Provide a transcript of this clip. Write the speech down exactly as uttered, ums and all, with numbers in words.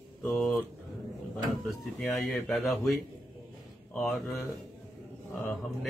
तो परिस्थितियां ये पैदा हुई और हमने।